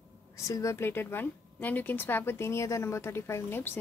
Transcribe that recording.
silver plated one, and you can swap with any other number 35 nibs.